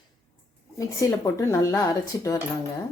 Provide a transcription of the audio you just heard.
மிக்சியில் போட்டு நல்லா அரைச்சிட்டு வரலாங்க.